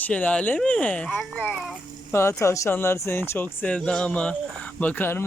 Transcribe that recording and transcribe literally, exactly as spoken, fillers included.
Şelale mi? Evet. Aa, tavşanlar seni çok sevdi ama. Bakar mısın?